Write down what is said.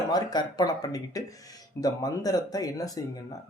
மாதிரி கற்பனை பண்ணிக்கிட்டு இந்த மந்திரத்தை என்ன செய்யுங்கன்னா